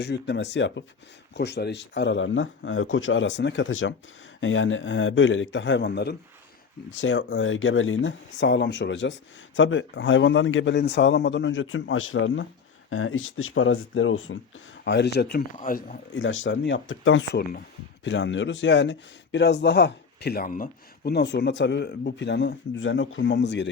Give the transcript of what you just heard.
Yüklemesi yapıp koçları aralarına, koç arasına katacağım. Yani böylelikle hayvanların gebeliğini sağlamış olacağız. Tabi hayvanların gebeliğini sağlamadan önce tüm aşılarını, iç dış parazitleri olsun. Ayrıca tüm ilaçlarını yaptıktan sonra planlıyoruz. Yani biraz daha planlı. Bundan sonra tabi bu planı düzene kurmamız gerekiyor.